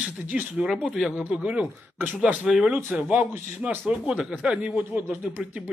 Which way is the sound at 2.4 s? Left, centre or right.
Centre.